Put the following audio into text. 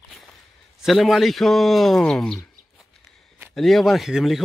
السلام عليكم. اليوم غنخدم لكم.